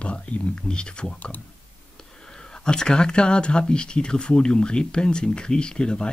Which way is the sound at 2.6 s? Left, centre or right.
Centre.